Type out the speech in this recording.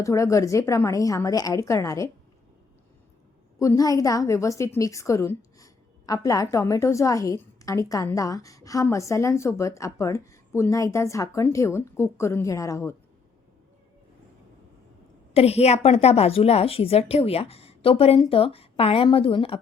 थोडं गरजेप्रमाणे ह्यामध्ये ॲड करणार आहे. पुन्हा एकदा व्यवस्थित मिक्स करून आपला टोमॅटो जो आहे आणि कांदा हा मसाल्यांसोबत आपण पुन्हा एकदा झाकण ठेवून कुक करून घेणार आहोत. तर हे आपण आता बाजूला शिजत ठेवूया. तोपर्यंत पाण्यामधून.